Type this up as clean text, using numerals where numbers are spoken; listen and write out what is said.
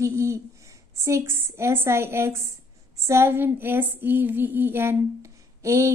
6 SIX, 7 SEVEN, 8.